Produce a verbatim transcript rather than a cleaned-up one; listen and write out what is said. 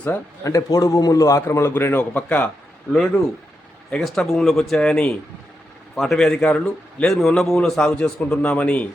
Sir అంటే పోడు భూముల్లో ఆక్రమణలకు గురైన ఒక పక్క, లేదు ఎగస్ట్రా భూములకు వచ్చాయని అటవీ అధికారులు, లేదు మేము ఉన్న భూముల్లో సాగు చేసుకుంటున్నామని.